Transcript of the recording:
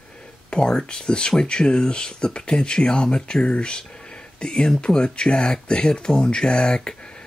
parts, the switches, the potentiometers, the input jack, the headphone jack,